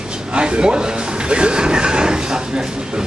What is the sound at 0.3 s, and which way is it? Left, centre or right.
A man's voice, right.